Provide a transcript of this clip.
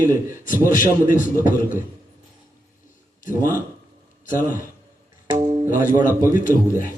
गेले, स्पर्शामध्ये सुद्धा फरक आहे. तेव्हा चला, राजवाडा पवित्र होऊ द्या.